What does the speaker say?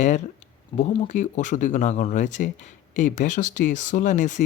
এর বহুমুখী ঔষধি গুণাগুণ রয়েছে। এই ভেষজটি সোলানেসি